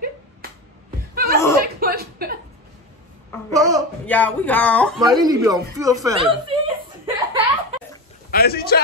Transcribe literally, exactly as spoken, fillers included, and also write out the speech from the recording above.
Oh. Y'all, we gone. Man, you need to be on field fast. I see.